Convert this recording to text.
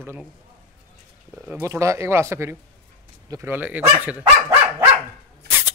वो थोड़ा एक बार हाथ से फेरियो, जो फिर वाले एक बार पीछे से।